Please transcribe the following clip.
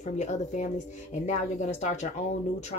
From your other families, and now you're going to start your own new tribe.